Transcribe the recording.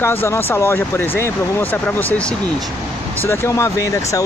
Caso da nossa loja, por exemplo, eu vou mostrar para vocês o seguinte. Isso daqui é uma venda que saiu.